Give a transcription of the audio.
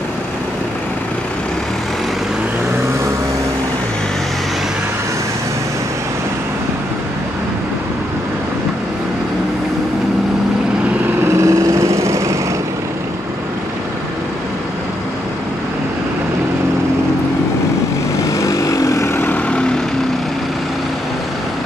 (no speech)